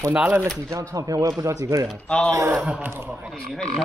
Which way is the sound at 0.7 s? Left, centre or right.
Right.